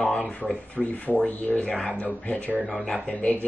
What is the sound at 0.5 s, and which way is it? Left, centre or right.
Speech, left.